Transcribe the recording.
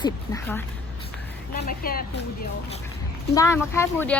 10นะคะ ได้มาแค่ภูเดียวค่ะ ได้มาแค่ภูเดียว